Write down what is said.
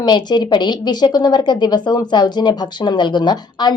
മേച്ചേരിപ്പടിയിൽ വിശക്കുന്നവർക്ക് ദിവസവും സൗജന്യ ഭക്ഷണം നൽകുന്ന